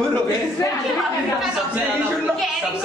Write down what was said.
हो गए। सबसे।